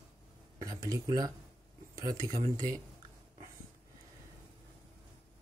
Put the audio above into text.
La película prácticamente.